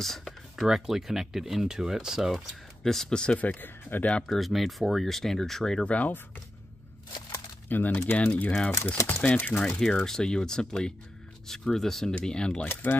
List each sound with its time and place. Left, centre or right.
0.0 s speech: centre
0.6 s speech: centre
2.3 s speech: centre
3.1 s speech: left
3.3 s speech: left
3.9 s speech: left
4.3 s speech: centre
5.9 s speech: left
7.6 s speech: left
8.8 s speech: left
9.5 s speech: centre
12.8 s speech: left